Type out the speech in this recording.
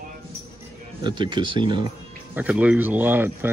At the casino. I could lose a lot.